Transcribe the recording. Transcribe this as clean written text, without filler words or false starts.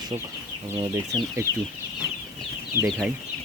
দর্শক আপনারা দেখছেন, একটু দেখাই।